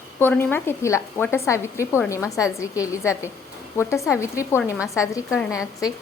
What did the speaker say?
पौर्णिमा तिथीला वटसावित्री पौर्णिमा साजरी केली जाते. वटसावित्री पौर्णिमा साजरी करण्याचे.